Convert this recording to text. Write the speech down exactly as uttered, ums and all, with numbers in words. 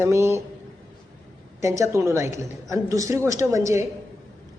मी त्यांच्या तोंडून ऐकलेलं आहे. आणि दुसरी गोष्ट म्हणजे.